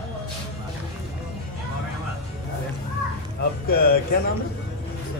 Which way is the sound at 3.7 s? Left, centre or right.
Left.